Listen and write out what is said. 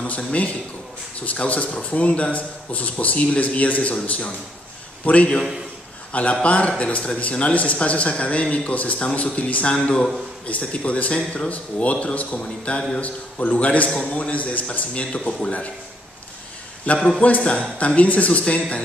En México, sus causas profundas o sus posibles vías de solución. Por ello, a la par de los tradicionales espacios académicos, estamos utilizando este tipo de centros u otros comunitarios o lugares comunes de esparcimiento popular. La propuesta también se sustenta en